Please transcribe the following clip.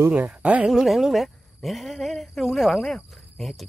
Lươn nè, ê, lươn nè, lươn nè. Nè nè nè nè, cái đuôi nè bạn thấy không? Nè.